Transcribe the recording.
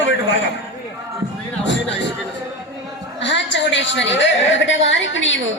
మహాచౌడేశ్వరి, ఒకటి వారికి నీవు.